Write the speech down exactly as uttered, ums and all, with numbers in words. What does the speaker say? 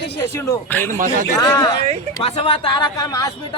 చేసిండు. బసవ తారకం హాస్పిటల్.